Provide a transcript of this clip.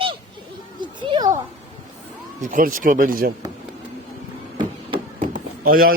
İtiyor. Yukarı çıkıyor beleyeceğim. Ayağın.